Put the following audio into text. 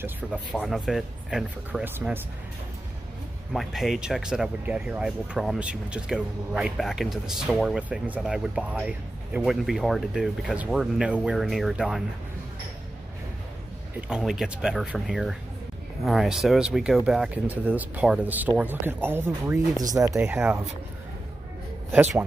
Just for the fun of it and for Christmas. My paychecks that I would get here, I will promise you, would just go right back into the store with things that I would buy. It wouldn't be hard to do because we're nowhere near done. It only gets better from here. All right, so as we go back into this part of the store, look at all the wreaths that they have. This one